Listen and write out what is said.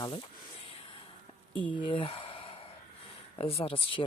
І зараз ще.